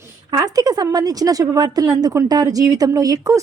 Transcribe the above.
ఆస్తికి సంబంధించిన శుభవార్తలను అందుకుంటారు. జీవితంలో ఎక్కువ